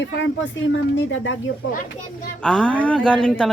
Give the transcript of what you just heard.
Farm po si Ma'am Nida Dagyo po. Ah, galing talaga.